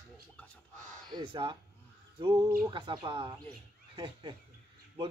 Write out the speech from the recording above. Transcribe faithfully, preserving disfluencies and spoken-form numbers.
Wo kasa paa. Ee saa. Nti wo kasa paa. Yeah.